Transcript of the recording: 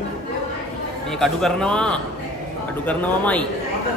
මේක අඩු කරනවා, අඩු කරනවමයි.